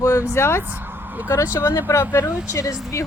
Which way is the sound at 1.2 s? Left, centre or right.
Left.